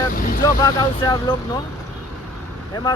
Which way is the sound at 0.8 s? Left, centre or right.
Centre.